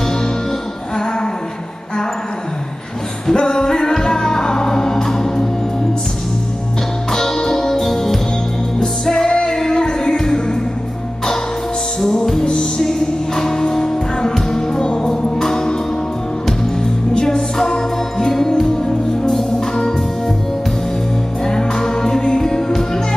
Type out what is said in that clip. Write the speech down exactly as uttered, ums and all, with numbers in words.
I, I love and lost the same as you. So you see, I know just what you've been through. And if you